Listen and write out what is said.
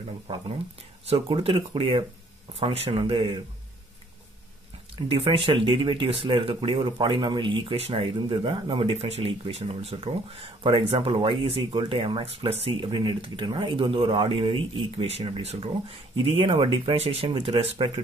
நம்ம பார்க்கணும். ஸோ கொடுத்துருக்கக்கூடிய ஃபங்க்ஷன் வந்து டிஃபரன்ஷியல் டெரிவேட்டிவ்ஸில் இருக்கக்கூடிய ஒரு பாலினாமியல் ஈக்குவேஷனாக இருந்து தான் நம்ம டிஃபரன்ஷியல் ஈக்குவேஷன் அப்படின்னு சொல்கிறோம். For example, y is equal to mx plus c அப்படின்னு எடுத்துக்கிட்டோம்னா இது வந்து ஒரு ஆர்டினரி ஈக்குவேஷன் அப்படின்னு சொல்கிறோம். இதையே நம்ம differentiation with respect.